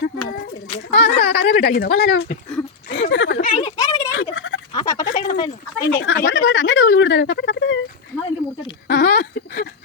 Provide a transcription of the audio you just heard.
ആ, എന്താ കറിവേപ്പില അടിക്കുന്നു? കൊള്ളാലോ. ആ പോരട്ടെ, പോരട്ടെ, അങ്ങനെ കൊടുത്താലോ. തപ്പട്ടെ, തപ്പട്ടെ. ആ.